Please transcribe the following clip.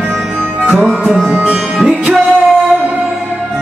ことに今日。